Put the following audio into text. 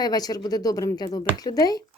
Хай вечір буде добрим для добрих людей.